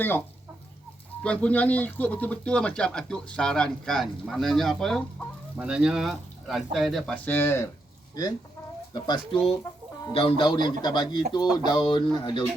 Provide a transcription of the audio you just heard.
Tengok. Tuan punya ni ikut betul-betul macam Atuk sarankan. Maknanya apa? Maknanya lantai dia pasir. Okey. Lepas tu daun-daun yang kita bagi tu daun daun.